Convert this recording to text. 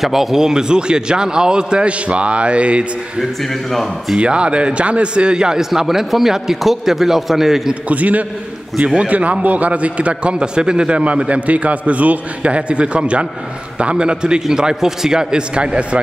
Ich habe auch hohen Besuch hier, Can aus der Schweiz. Grüezi miteinander. Ja, der Can ist ein Abonnent von mir, hat geguckt, der will auch seine Cousine, die wohnt hier in Hamburg, hat er sich gedacht, komm, das verbindet er mal mit MTKs Besuch. Ja, herzlich willkommen, Can. Da haben wir natürlich einen 350er, ist kein S3.